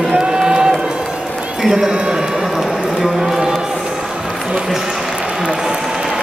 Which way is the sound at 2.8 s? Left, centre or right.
Centre.